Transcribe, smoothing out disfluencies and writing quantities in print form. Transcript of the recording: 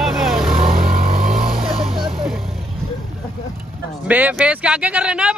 बे face के आगे कर लेना।